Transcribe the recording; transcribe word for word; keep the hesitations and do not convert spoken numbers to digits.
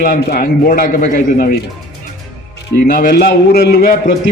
ಅಂತ ಹಂಗ್ ಬೋರ್ಡ್ ಹಾಕಬೇಕಾಯ್ತದೆ ನಾವೀಗ. ಈಗ ನಾವೆಲ್ಲ ಊರಲ್ಲೂ ಪ್ರತಿ.